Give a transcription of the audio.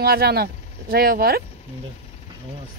Ар жағынан жаяу барып. Да.